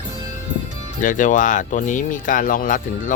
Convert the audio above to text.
เรียกได้ว่าตัวนี้มีการรองรับถึงระ